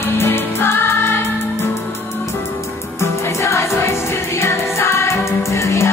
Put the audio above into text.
And climb until I switch to the other side, to the